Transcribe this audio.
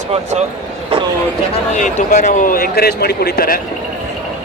Response. So ಜನನು ತುಂಬ ನಾವು ಎಂಕರೇಜ್ ಮಾಡಿ ಕುಡಿತಾರೆ.